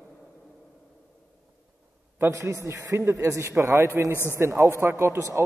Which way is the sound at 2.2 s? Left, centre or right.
Right.